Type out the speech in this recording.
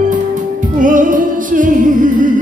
원정을.